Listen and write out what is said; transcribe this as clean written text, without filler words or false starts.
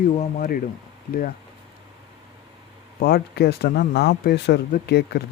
மாறிடும் இல்லையா? பாட்காஸ்ட்னா நான் பேசுகிறது கேட்குறது.